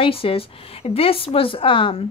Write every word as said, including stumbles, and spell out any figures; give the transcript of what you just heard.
Places. This was um,